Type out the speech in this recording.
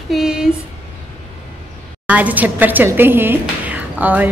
आज छत पर चलते हैं और।